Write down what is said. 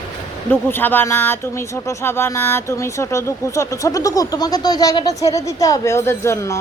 দুখু সাবানা, তুমি ছোট সাবানা, তুমি ছোট দুখু, ছোট ছোট দুখু, তোমাকে তো ওই জায়গাটা ছেড়ে দিতে হবে ওদের জন্য।